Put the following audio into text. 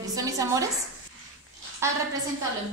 ¿Listo, mis amores? Al representarlo en